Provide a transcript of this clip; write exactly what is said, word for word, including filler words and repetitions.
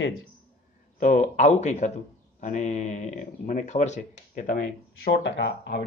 જ. તો આવું કંઈક હતું અને મને ખબર છે કે તમે સો ટકા આવડી.